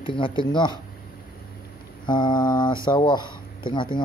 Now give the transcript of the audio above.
Tengah-tengah sawah, tengah-tengah.